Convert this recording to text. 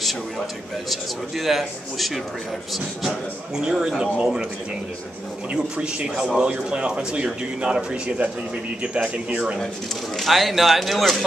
Sure we don't take bad shots. If we do that, we'll shoot a pretty high percentage. When you're in the moment of the game, can you appreciate how well you're playing offensively, or do you not appreciate that until maybe you get back in here and? I knew we were